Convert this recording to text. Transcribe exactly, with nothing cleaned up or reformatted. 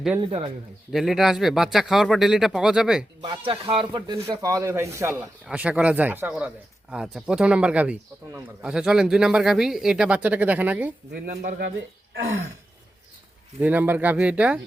দেড় লিটার আগে ভাই। দেড় লিটার আসবে। বাচ্চা খাওয়ার পর দেড় লিটার পাওয়া যাবে? বাচ্চা খাওয়ার পর দেড় লিটার পাওয়া যাবে ভাই ইনশাআল্লাহ। আশা করা যায়। আশা করা যায়। আচ্ছা, প্রথম নাম্বার গাভী। প্রথম নাম্বার। আচ্ছা চলেন দুই নাম্বার গাভী, এটা বাচ্চাটাকে দেখান আগে। দুই নাম্বার গাভী। দুই নাম্বার গাভী এটা।